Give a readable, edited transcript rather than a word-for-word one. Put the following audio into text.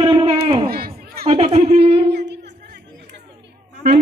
फोरमको अध्यक्षज्यू।